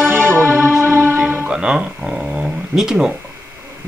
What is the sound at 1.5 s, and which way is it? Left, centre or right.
Music, centre.